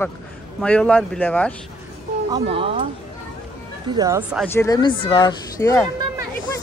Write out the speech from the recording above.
Bak, mayolar bile var. Ama biraz acelemiz var. Yeah.